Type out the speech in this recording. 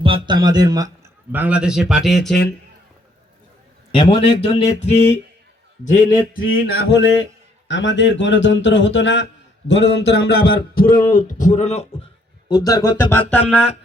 বার্তা আমাদের বাংলাদেশে পাঠিয়েছেন। এমন একজন নেত্রী, যে নেত্রী না হলে আমাদের গণতন্ত্র হতো না, গণতন্ত্র আমরা আবার পুরনো উদ্ধার করতে পারতাম না।